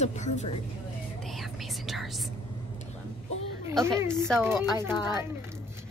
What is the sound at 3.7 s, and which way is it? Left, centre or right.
Speech, centre.